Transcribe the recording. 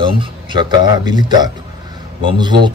Já está habilitado. Vamos voltar.